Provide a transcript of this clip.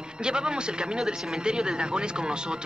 Llevábamos el camino del cementerio de dragones con nosotros.